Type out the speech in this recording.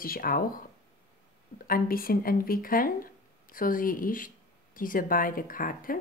Sich auch ein bisschen entwickeln. So sehe ich diese beiden Karten.